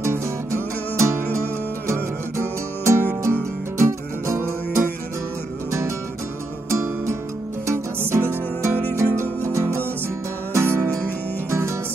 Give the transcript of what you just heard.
Ainsi passent les jours, ainsi passent les nuits.